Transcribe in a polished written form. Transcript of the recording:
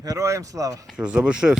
Героям слава! Що, завершився.